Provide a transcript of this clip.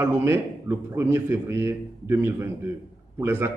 Lomé le 1er février 2022. Pour les